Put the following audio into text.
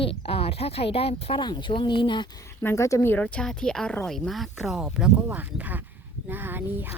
ถ้าใครได้ฝรั่งช่วงนี้นะ มันก็จะมีรสชาติที่อร่อยมากกรอบแล้วก็หวานค่ะนะคะนี่ค่ะ